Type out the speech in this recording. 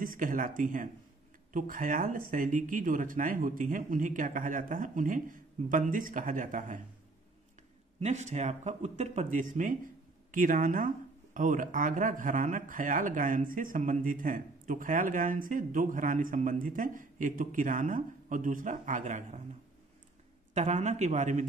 कहलाती हैं। तो ख्याल शैली की जो रचनाएं होती हैं उन्हें क्या कहा जाता है? उन्हें बंदिश कहा जाता है। नेक्स्ट है आपका, उत्तर प्रदेश में किराना और आगरा घराना ख्याल गायन से संबंधित हैं। तो ख्याल गायन से दो घराने संबंधित हैं, एक तो किराना और दूसरा आगरा घराना। तराना के बारे में।